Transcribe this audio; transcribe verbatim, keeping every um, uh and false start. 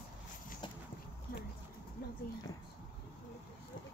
No, not the end.